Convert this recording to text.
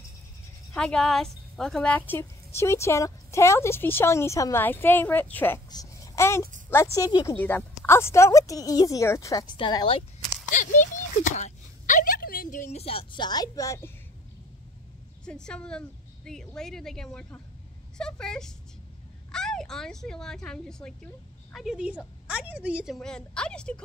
Hi guys, welcome back to Chewy Channel. Today I'll just be showing you some of my favorite tricks. And let's see if you can do them. I'll start with the easier tricks that I like that maybe you could try. I recommend doing this outside, but since some of them, the later they get more complicated. So first, I honestly a lot of times just like doing, I do these in random. I just do